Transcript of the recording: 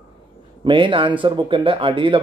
Main answer ബുക്കിന്റെ അടിയിലെ.